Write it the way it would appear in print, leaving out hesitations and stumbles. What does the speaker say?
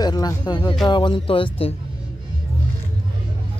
Verla, estaba bonito este.